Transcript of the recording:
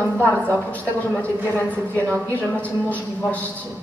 Bardzo, oprócz tego, że macie dwie ręce, dwie nogi, że macie możliwości.